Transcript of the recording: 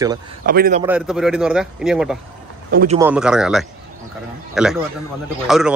അപ്പോൾ ഇനി നമ്മുടെ അടുത്ത പരിപാടി എന്ന് പറഞ്ഞാൽ ഇനി അങ്ങോട്ടാ നമുക്ക് ചുമ്മാ ഒന്ന് കറങ്ങാം അല്ലേ? അല്ലേ? അവരോട്.